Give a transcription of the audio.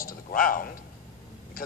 To the ground because.